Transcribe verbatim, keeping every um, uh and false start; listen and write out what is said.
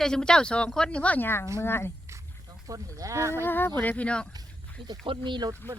แต่ชุมเจ้าสองคนนี่พ่อย่างเมื่อนี่ สองคนนี่แหละ อ้าผู้ใดพี่น้อง มีแต่คนมีรถเบิด.